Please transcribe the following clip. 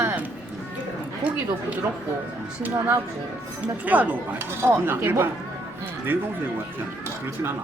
고기도 부드럽고 신선하고 근데 초밥 새우도 맛있어. 그냥 이게 뭐 일반 냉동새우 같지 않아. 그렇진 않아.